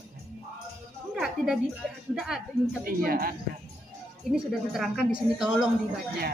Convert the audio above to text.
Enggak, tidak di, sudah ada ini, tapi Iya, ada. Ini sudah diterangkan di sini, tolong dibaca.